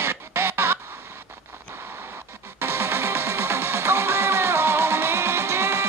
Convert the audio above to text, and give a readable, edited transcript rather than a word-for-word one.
Don't blame it on me.